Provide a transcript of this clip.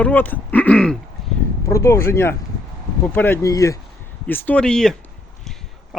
Народ, продовження попередньої історії.